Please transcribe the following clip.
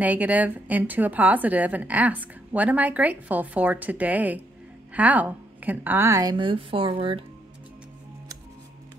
Negative into a positive and ask, what am I grateful for today? How can I move forward?